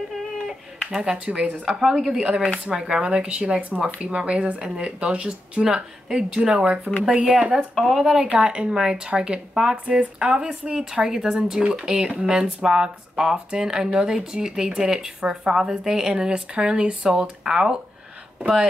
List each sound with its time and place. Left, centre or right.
0.1 s a sound: centre
1.1 s speech: right
1.7 s speech: centre
2.1 s speech: centre
8.3 s speech: right